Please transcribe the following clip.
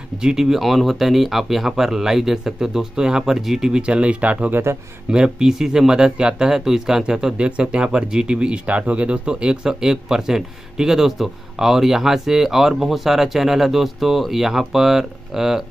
GTV on होता नहीं, आप यहाँ पर लाइव देख सकते हो दोस्तों। यहाँ पर GTV चलना स्टार्ट हो गया था, मेरा PC से मदद क्या आता है तो इसका आंसर तो देख सकते हैं यहाँ पर GTV start हो गया दोस्तों 101%, ठीक है दोस्तों। और यहाँ से और बहुत सारा चैनल है दोस्तों, यहाँ पर।